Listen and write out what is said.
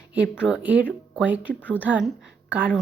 এর কয়েকটি প্রধান কারণ।